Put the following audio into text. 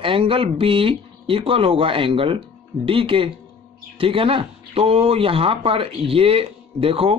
Angle B equal होगा angle D के, ठीक है ना। तो यहाँ पर ये देखो।